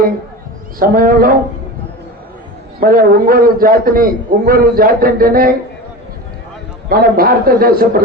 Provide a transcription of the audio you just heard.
సమయంలో మరి ఒంగోలు జాతి అంటేనే మన భారతదేశ.